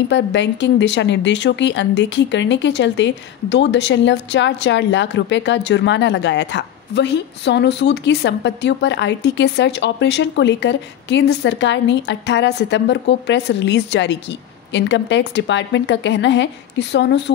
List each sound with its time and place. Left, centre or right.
0.1 s speech: left